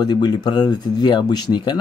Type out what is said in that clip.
Воды были прорыты две обычные канавы.